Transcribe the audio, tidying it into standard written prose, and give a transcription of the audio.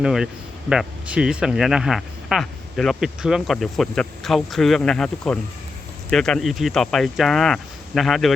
เนยแบบชีสอย่างเงี้ยนะฮะอ่ะเดี๋ยวเราปิดเครื่องก่อนเดี๋ยวฝนจะเข้าเครื่องนะฮะทุกคน เจอกัน EP ต่อไปจ้านะฮะเดิน